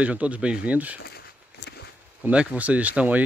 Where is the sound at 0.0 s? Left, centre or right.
Right.